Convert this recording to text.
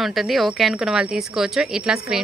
ఉంటుంది. ఓకే అనుకున్న వాళ్ళు తీసుకోవచ్చు. ఇట్లా స్క్రీన్.